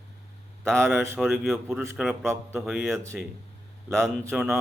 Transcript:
তাহারা স্বর্গীয় পুরস্কার প্রাপ্ত হইয়াছে। লাঞ্ছনা।